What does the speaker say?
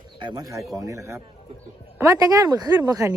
ไอ้มาขายของนี่แหละครับ มาแต่งานเมื่อคืนบ่คะ